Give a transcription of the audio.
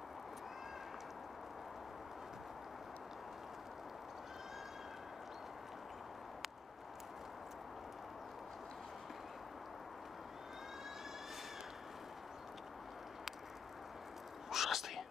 Ушастый.